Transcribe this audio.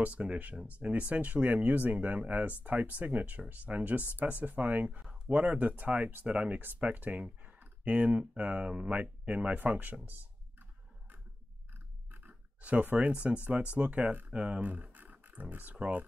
Postconditions, and essentially I'm using them as type signatures. I'm just specifying what are the types that I'm expecting in my functions. So for instance, let's look at, let me scroll